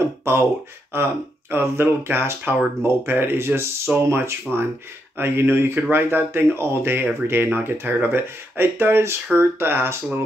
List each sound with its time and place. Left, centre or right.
0.2 s speech: right